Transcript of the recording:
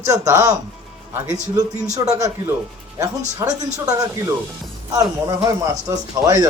যা দাম, আগে ছিল 300 টাকা কিলো, এখন 350 টাকা কিলো। আর মনে হয় মাছ টাছ খাওয়াই যাবে।